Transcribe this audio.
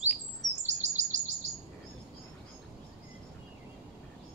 (no speech)